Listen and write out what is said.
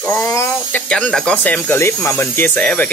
Có chắc chắn đã có xem clip mà mình chia sẻ về.